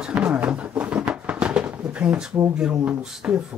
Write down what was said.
Time, the paints will get a little stiff.